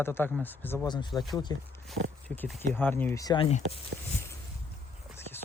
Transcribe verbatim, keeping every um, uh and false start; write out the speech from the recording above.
Так ми собі завозимо сюди тюки. Тюки такі гарні вівсяні. Такі.